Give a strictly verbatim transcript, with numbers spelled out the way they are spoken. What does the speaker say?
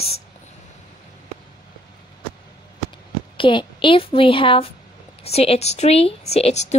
Okay, if we have C H three, C H two.